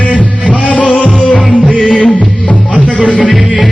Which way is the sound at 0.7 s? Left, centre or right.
Left.